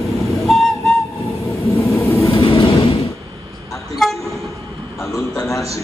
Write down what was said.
Attenzione! Allontanarsi.